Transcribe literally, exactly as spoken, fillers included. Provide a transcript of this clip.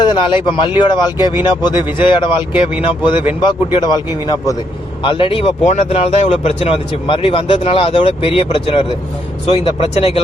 அதனால இப்ப மல்லியோட வாழ்க்கையே வீணா போகுது, விஜயோட வாழ்க்கையே வீணா போகுது, வெண்பா குட்டியோட வாழ்க்கையும் வீணா போகுது. ஆல்ரெடி இவ போனதுனால தான் இவ்வளவு பிரச்சனை வந்துச்சு. மறுபடியும் வந்ததுனால அதை விட பெரிய பிரச்சனை வருது. ஸோ இந்த பிரச்சனைகள்.